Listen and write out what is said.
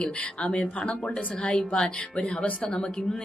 ആമേൻ പണം കൊണ്ട് സഹായിപ്പാൻ ഒരവസ്ഥ നമുക്ക് ഇന്ന്.